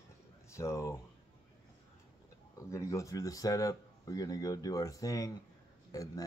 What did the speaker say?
So we're gonna go through the setup. We're gonna go do our thing, and